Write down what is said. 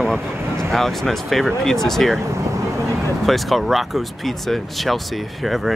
Come up. Alex and his favorite pizza's here. A place called Rocco's Pizza in Chelsea, if you're ever